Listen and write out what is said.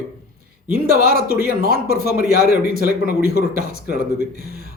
இந்த வாரத்துடைய நான் பெர்ஃபார்மர் யாரு அப்படின்னு செலக்ட் பண்ணக்கூடிய ஒரு டாஸ்க் நடந்தது.